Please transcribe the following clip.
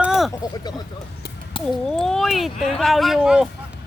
โอ้ยตีเข้าอยู่